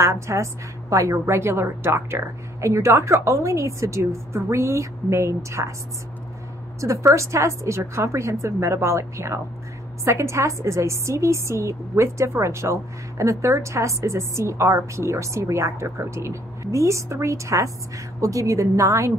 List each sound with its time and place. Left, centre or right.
0.0 s a woman's voice: right
6.8 s a woman's voice: right